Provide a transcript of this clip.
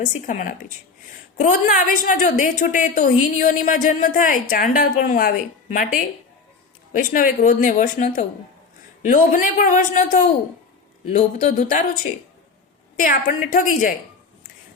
શિખામણ આપે છે. ક્રોધના આવેશમાં જો દેહ છૂટે તો હીન યોનિમાં જન્મ થાય, ચાંડાલપણું આવે. માટે વૈષ્ણવે ક્રોધને વશ ન થવું, લોભને પણ વશ ન થવું. લોભ તો ધુતારું છે, તે આપણને ઠગી જાય.